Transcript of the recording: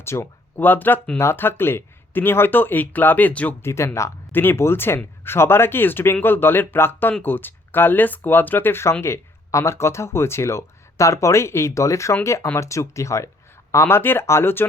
Cuadrat না থাকলে তিনি হয়তো এই ক্লাবে যোগ দিতেন না। তিনি বলছেন, সবার আগে ইস্টবেঙ্গল দলের প্রাক্তন কোচ কার্লেস কুয়াদ্রাতের সঙ্গে আমার কথা হয়েছিল, তারপরেই এই দলের সঙ্গে আমার চুক্তি হয়। আমাদের আলোচনা।